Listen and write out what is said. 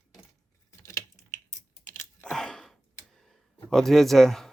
Odwiedzę.